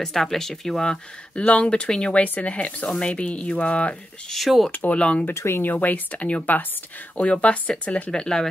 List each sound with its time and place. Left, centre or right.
0.0 s speech: centre
1.4 s speech: left
1.7 s speech: centre
2.2 s speech: left
4.3 s speech: centre
4.6 s speech: left
4.9 s speech: left
5.3 s speech: left
5.6 s speech: left
8.1 s speech: centre